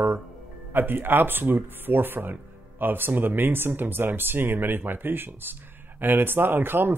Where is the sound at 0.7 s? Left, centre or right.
Right.